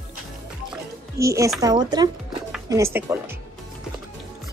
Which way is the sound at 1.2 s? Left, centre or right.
Centre.